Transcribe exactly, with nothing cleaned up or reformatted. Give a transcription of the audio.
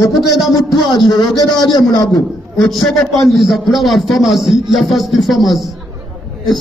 Okugenda mu ddwaliro, ogenda wali emulago, okisooka okwaniriza kulaba pharmacy ya First Pharmacy.